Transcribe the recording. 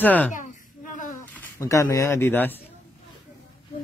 Ah. Magkano yan, Adidas?